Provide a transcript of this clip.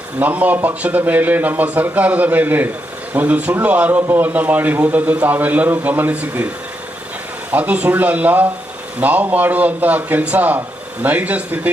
ನಮ್ಮ ಪಕ್ಷದ ಮೇಲೆ, ನಮ್ಮ ಸರ್ಕಾರದ ಮೇಲೆ ಒಂದು ಸುಳ್ಳು ಆರೋಪವನ್ನು ಮಾಡಿ ಹೋದದ್ದು ತಾವೆಲ್ಲರೂ ಗಮನಿಸಿದ್ದೀರಿ. ಅದು ಸುಳ್ಳಲ್ಲ, ನಾವು ಮಾಡುವಂತಹ ಕೆಲಸ ನೈಜ ಸ್ಥಿತಿ.